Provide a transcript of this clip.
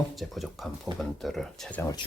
이제 부족한 부분들을 채정을.